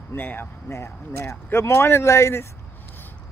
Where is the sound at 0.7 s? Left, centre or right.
Left.